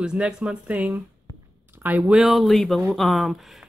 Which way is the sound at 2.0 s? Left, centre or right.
Centre.